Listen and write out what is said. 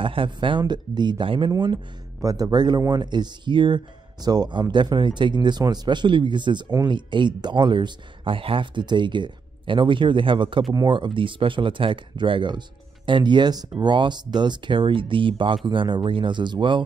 I have found the diamond one, but the regular one is here. So I'm definitely taking this one, especially because it's only $8. I have to take it. And over here they have a couple more of the special attack Dragos. And yes, Ross does carry the Bakugan Arenas as well.